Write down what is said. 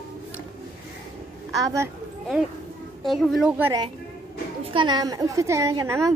अब एक व्लॉगर है, उसका नाम है, उसके चैनल का नाम है।